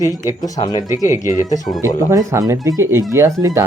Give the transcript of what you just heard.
একটু সামনের দিকে এগিয়ে যেতে শুরু করলাম। একটুখানি সামনের দিকে এগিয়ে আসলে ডান।